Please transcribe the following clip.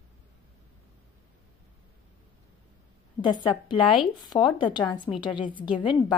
The supply for the transmitter is given